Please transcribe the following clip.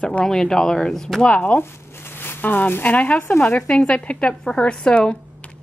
That were only $1 as well. And I have some other things I picked up for her. So